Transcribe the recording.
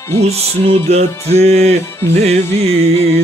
U snu da te ne vidim.